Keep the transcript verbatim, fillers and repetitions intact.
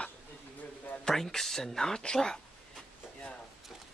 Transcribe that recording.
Frank Sinatra? Yeah.